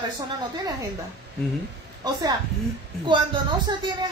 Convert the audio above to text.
Persona no tiene agenda. O sea, cuando no se tiene